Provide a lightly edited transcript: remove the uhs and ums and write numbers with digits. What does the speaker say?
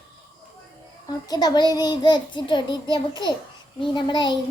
Okay, നമ്മൾ ഇത് വെച്ചിട്ടുണ്ട്. ഇത് നമുക്ക് നീ നമ്മുടെ.